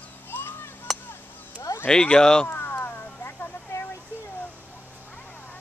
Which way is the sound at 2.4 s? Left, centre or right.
Left.